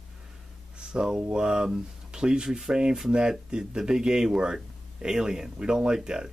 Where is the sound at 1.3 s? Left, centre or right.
Centre.